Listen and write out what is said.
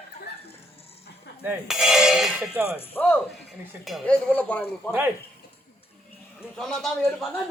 டேய், எனக்கு செட் ஆகாது. ஓ. எனக்கு செட் ஆகாது. ஏய், இது உள்ள போனா நீ போடா. டேய். நீ சொன்னா தான் எடுப்பானா.